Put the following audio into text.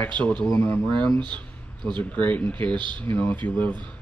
Axle with aluminum rims. Those are great in case, you know, if you live